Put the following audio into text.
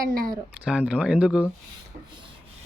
అన్నారు. సాయంత్రమా? ఎందుకు?